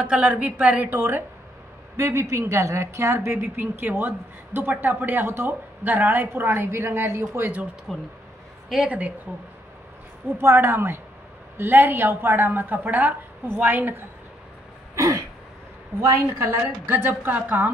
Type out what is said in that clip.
Colour भी parrot और baby pink गल रखे यार, बेबी पिंक के वो दुपट्टा पड़िया हो तो घर वाले पुराने भी रंगा लियो, कोई जरूरत को नहीं। एक देखो उपाड़ा में लहरिया, उपाड़ा में कपड़ा, wine colour, wine colour गजब का काम।